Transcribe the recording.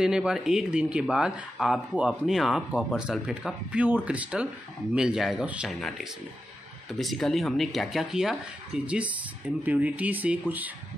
देने पर एक दिन के बाद आपको अपने आप कॉपर सल्फेट का प्योर क्रिस्टल मिल जाएगा उस चाइना डिश में। तो बेसिकली हमने क्या क्या किया कि जिस इम्प्योरिटी से कुछ